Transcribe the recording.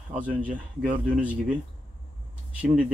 Az önce gördüğünüz gibi. Şimdi.